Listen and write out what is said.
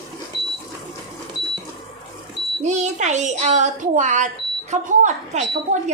นี่ใส่ถั่ว ข้าวโพดใส่ข้าวโพดเย